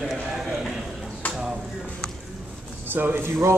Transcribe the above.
So if you roll